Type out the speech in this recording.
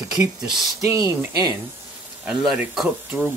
To keep the steam in and let it cook through.